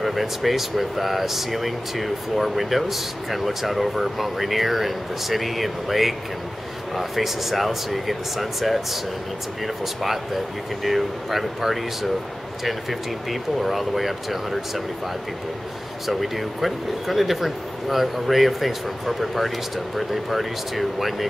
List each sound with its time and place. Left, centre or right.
0.0 s speech: centre
10.0 s speech: centre
13.3 s speech: centre
16.1 s speech: centre